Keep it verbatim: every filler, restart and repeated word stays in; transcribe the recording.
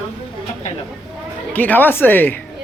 কি খাওয়াচ্ছে?